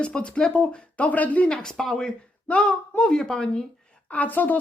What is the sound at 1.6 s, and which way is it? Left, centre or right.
Speech, centre.